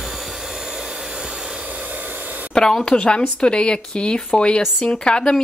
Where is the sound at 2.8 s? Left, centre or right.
Left.